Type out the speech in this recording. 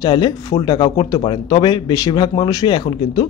চাইলে ফুল টাকাও করতে পারেন। তবে বেশিরভাগ মানুষই এখন কিন্তু